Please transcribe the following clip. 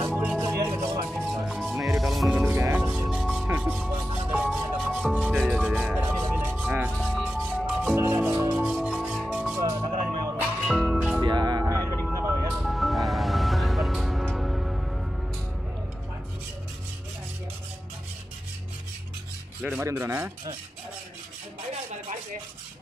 இன்னும் ஏறி விட்டாலும் ஒன்று வந்துருக்கேன். சரி சரி சரி. ஆ அப்படியா? ஆ ஆ. பிளேடு மாதிரி வந்துடுவானே.